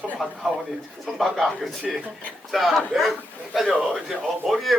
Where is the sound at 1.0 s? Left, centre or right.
Centre.